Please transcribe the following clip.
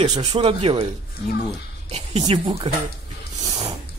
А что там делаешь? Ебу. Ебу, каже.